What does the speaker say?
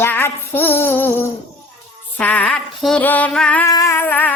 আছি সাথী রে মালা।